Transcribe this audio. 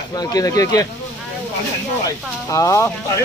来，进来，进来，进来。好。